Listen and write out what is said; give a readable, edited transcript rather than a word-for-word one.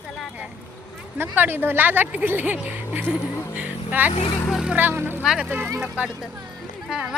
नको काढू इथं, लाज वाटते तिले. का ते कुरकुरा म्हणून मागं तर नको काढू तर. हा.